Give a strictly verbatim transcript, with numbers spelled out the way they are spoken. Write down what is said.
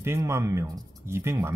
이백만 명, 이백만.